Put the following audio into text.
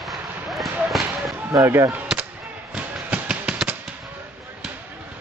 No, go.